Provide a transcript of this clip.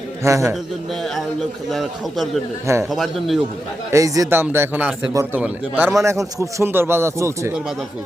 হ্যাঁ। কৃষকের জন্য আর লোক যারা খাওয়ার জন্য, সবার জন্যই উপকার। এই যে দামটা এখন আছে বর্তমানে, তার মানে এখন খুব সুন্দর বাজার চলছে। সুন্দর বাজার চলছে।